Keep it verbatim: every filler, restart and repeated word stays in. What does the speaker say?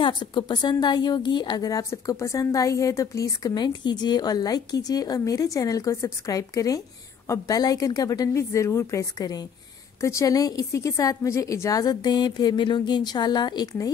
आप सबको पसंद आई होगी। अगर आप सबको पसंद आई है तो प्लीज़ कमेंट कीजिए और लाइक कीजिए और मेरे चैनल को सब्सक्राइब करें और बेल आइकन का बटन भी ज़रूर प्रेस करें। तो चलें, इसी के साथ मुझे इजाज़त दें, फिर मिलूंगी इंशाल्लाह एक नई।